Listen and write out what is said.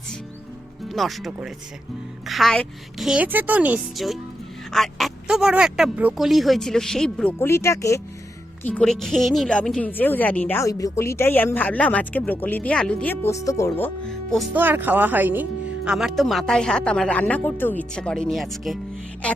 নষ্ট করেছে। খেয়েছে তো নিশ্চয়ই। আর এত বড় একটা ব্রোকলি হয়েছিল, সেই ব্রোকলিটাকে কি করে খেয়ে নিল আমি নিজেও জানি না। ওই ব্রোকলিটাই আমি ভাবলাম আজকে ব্রোকলি দিয়ে আলু দিয়ে পোস্ত করব। পোস্ত আর খাওয়া হয়নি। আমার তো মাথায় হাত, আমার রান্না করতেও ইচ্ছা করেনি আজকে।